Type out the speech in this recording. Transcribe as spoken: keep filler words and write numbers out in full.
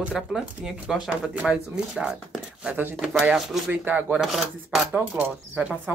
Outra plantinha que gostava de mais umidade. Mas a gente vai aproveitar agora para as espatoglotes. Vai passar